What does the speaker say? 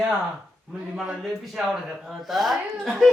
म्हणजे मला लय पिशे आवडतात. आता.